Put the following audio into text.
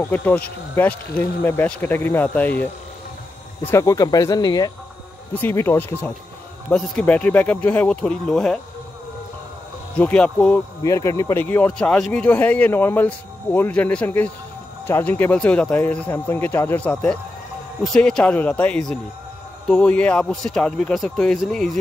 Pocket torch best range में, best category में आता है ये। इसका कोई कंपैरिजन नहीं है किसी भी टॉर्च के साथ। बस इसकी बैटरी बैकअप जो है वो थोड़ी लो है, जो कि आपको बियर करनी पड़ेगी। और चार्ज भी जो है ये normal old generation के चार्जिंग केबल से हो जाता है, जैसे सैमसंग के चार्जर्स आते हैं उससे ये चार्ज हो जाता है ईजिली। तो ये आप उससे चार्ज भी कर सकते हो ईजिली।